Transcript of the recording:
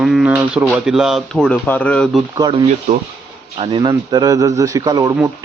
म्हणून सुरुवातीला थोडंफार दूध काढून घेतो आणि नंतर जसजशी कालवड मोठी.